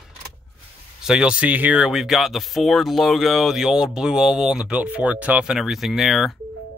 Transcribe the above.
So you'll see here we've got the Ford logo, the old blue oval, and the built Ford Tough and everything there.